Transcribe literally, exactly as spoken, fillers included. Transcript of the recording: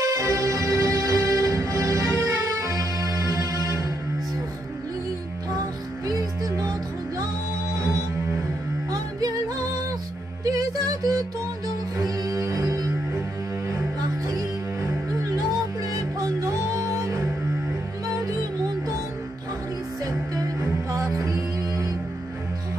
Sur le parvis de Notre-Dame, un vieillard disait de temps de rire. Paris ne l'appelait pas non, mais de mon temps, Paris c'était Paris.